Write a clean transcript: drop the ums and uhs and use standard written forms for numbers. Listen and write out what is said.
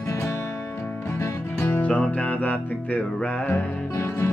Sometimes I think they're right.